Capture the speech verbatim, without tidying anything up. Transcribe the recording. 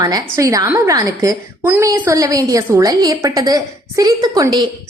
ஸ்ரீ ராமபிரானுக்கு உண்மையை சொல்ல வேண்டிய சூழல் ஏற்பட்டது. சிரித்துக்கொண்டே.